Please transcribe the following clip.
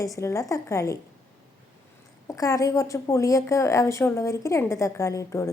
സൈസിലുള്ള തക്കാളി. കറി കുറച്ച് പുളിയൊക്കെ ആവശ്യമുള്ളവർക്ക് 2 തക്കാളി ഇട്ട് കൊടുക്കുക.